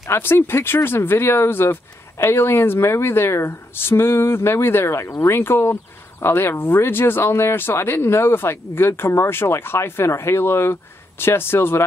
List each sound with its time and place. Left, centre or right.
0.1 s speech: left